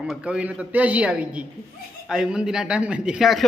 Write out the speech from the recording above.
અમારે કવિને તો તેજી આવી ગઈ આવી મંદિરના ટાઈમમાં દેખા.